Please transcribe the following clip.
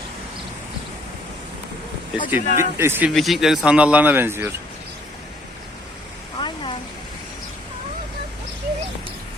Eski Vikinglerin sandallarına benziyor. Aynen.